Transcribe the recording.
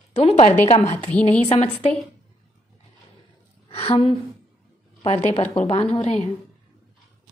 तुम पर्दे का महत्व ही नहीं समझते। हम पर्दे पर कुर्बान हो रहे हैं।